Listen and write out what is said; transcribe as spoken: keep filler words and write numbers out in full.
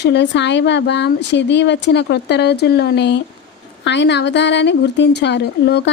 సాయిబాబా షిర్డీ వచ్చిన క్రొత్త రోజుల్లోనే ఆయన అవతారాన్ని గుర్తించారు. లోక.